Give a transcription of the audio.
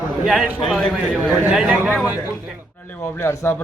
2 ಎಕರೆ 1 ಗುಂಟೆ. ಹೋಬಳಿ ಅರಸಾಪುರ.